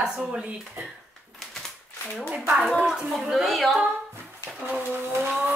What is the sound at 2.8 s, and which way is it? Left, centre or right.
Speech, centre.